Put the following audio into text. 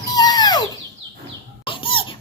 নিয়ে আয়।